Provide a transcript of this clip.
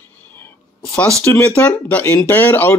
First method, the entire